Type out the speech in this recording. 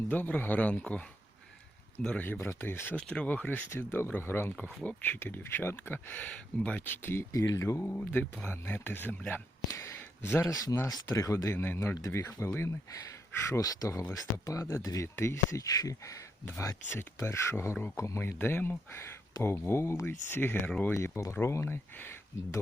Доброго ранку, дорогі брати і сестри во Христі, доброго ранку, хлопчики, дівчатка, батьки і люди планети Земля. Зараз у нас 3 години 02 хвилини 6 листопада 2021 року. Ми йдемо по вулиці Героїв Оборони.